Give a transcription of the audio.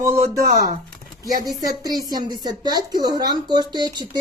Молода. 53,75, кілограм коштує.